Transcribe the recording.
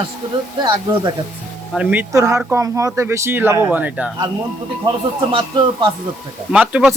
চাষ করতে আগ্রহ দেখাচ্ছে। মানে মৃত্যুর হার কম হওয়াতে বেশি লাভবান এটা। আর মন প্রতি খরচ হচ্ছে মাত্র 5,000 টাকা। মাত্র।